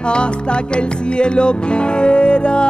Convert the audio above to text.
Hasta que el cielo quiera.